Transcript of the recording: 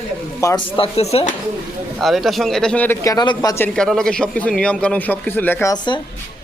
Parts থাকতেছে। আর এটার সঙ্গে একটা ক্যাটালগ পাচ্ছেন, ক্যাটালগে সব কিছু নিয়ম কানুন সব কিছু লেখা আছে।